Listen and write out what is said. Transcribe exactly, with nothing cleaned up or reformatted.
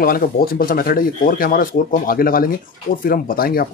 लगाने का बहुत सिंपल सा मेथड है। ये कॉर्क है हमारा, इस कॉर्क को हम आगे लगा लेंगे और फिर हम बताएंगे आपको।